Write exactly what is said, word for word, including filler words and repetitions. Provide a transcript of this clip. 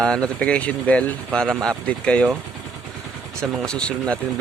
Notification bell para ma-update kayo sa mga susunod natin.